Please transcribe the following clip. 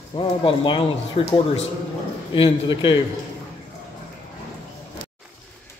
Well, about a mile and three quarters into the cave.